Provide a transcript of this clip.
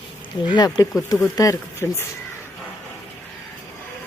எல்லாம் அப்படியே கொத்து கொத்தாக இருக்குது ஃப்ரெண்ட்ஸ்.